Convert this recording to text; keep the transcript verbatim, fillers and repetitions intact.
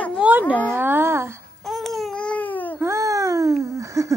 Mona. हाँ।